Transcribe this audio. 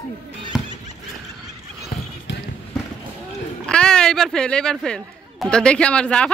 হ্যাঁ, এবার ফেল, এবার ফেল। তো দেখি আমার যা।